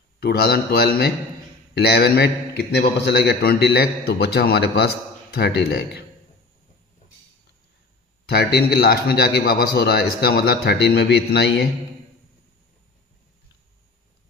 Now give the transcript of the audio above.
2012 में 11 में कितने वापस चला गया? 20 लाख, तो बचा हमारे पास 30 लाख। 13 के लास्ट में जाके वापस हो रहा है, इसका मतलब 13 में भी इतना ही है।